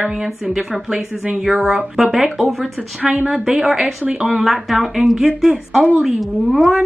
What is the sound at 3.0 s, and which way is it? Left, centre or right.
Speech, right.